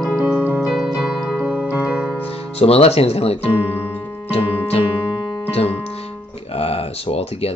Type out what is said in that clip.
So my left hand is kind of like dum, dum, dum, dum. So all together.